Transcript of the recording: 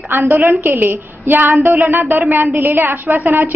आंदोलन केले. या आंदोलनादरम्यान दिलेल्या आश्वासनाची.